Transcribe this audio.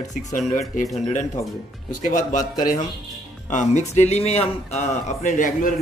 600, 800 and 1000। उसके बाद बात करें हम मिक्स डेली में हम अपने रेगुलर।